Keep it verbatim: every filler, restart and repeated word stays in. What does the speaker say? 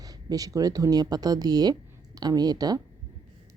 বেশি করে ধনিয়া পাতা দিয়ে আমি এটা।